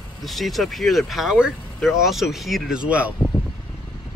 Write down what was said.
The seats up here, they're power. They're also heated as well.